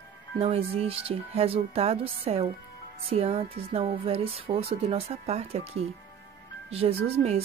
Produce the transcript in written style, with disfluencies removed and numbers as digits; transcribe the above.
Não existe resultado céu se antes não houver esforço de nossa parte aqui. Jesus mesmo.